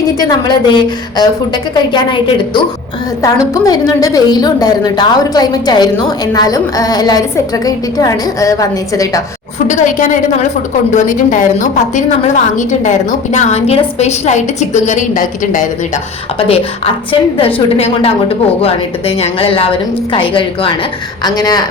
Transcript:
കഴിഞ്ഞിട്ട് നമ്മളതേ ഫുഡൊക്കെ കഴിക്കാനായിട്ട് എടുത്തു. തണുപ്പും വരുന്നുണ്ട്, വെയിലും ഉണ്ടായിരുന്നു കേട്ടോ. ആ ഒരു ക്ലൈമറ്റ് ആയിരുന്നു. എന്നാലും എല്ലാവരും സെറ്ററൊക്കെ ഇട്ടിട്ടാണ് വന്നേച്ചത് കേട്ടോ. ഫുഡ് കഴിക്കാനായിട്ട് നമ്മൾ ഫുഡ് കൊണ്ടുവന്നിട്ടുണ്ടായിരുന്നു. പത്തിരി നമ്മൾ വാങ്ങിയിട്ടുണ്ടായിരുന്നു. പിന്നെ ആന്റിയുടെ സ്പെഷ്യലായിട്ട് ചിക്കൻ കറി ഉണ്ടാക്കിയിട്ടുണ്ടായിരുന്നു കേട്ടോ. അപ്പം അതെ, അച്ഛൻ ദർശൂട്ടിനെ കൊണ്ട് അങ്ങോട്ട് പോകുവാണ് കേട്ടോ. ഞങ്ങളെല്ലാവരും കൈ കഴുകുവാണ്. അങ്ങനെ.